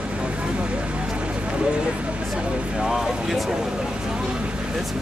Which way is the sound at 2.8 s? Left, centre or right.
Centre.